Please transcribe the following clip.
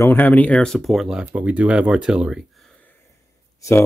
Don't have any air support left, but we do have artillery. So